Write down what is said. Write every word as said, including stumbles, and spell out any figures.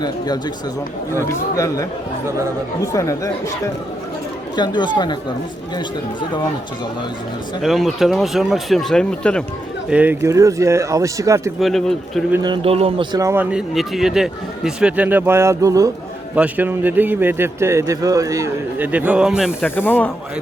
Gelecek sezon yine bizlerle. Bizle beraber. Bu sene de işte kendi öz kaynaklarımız, gençlerimize devam edeceğiz Allah izin verirse. Hemen muhtarıma sormak istiyorum. Sayın muhtarım, e, görüyoruz ya, alıştık artık böyle bu tribünlerin dolu olmasına ama neticede nispeten de bayağı dolu. Başkanım dediği gibi hedefte hedefe, hedefe olmayan bir takım ama.